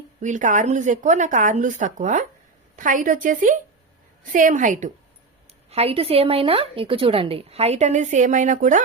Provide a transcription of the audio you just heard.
వీళ్ళకి arm loose ఎక్కువ, నాకు ఆర్మ్ లూజ్ తక్కువ. హైట్ వచ్చేసి same height same అయినా ఇక్కడ చూడండి, హైట్ అనేది సేమ్ అయినా కూడా.